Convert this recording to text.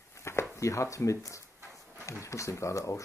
Die hat mit, ich muss den gerade